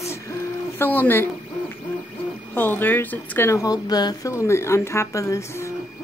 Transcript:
Filament holders. It's going to hold the filament on top of this.